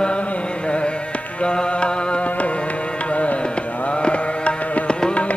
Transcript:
Mill गाओ बजाओ।